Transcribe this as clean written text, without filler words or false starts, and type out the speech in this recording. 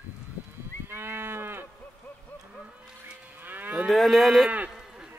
Allez, allez, allez.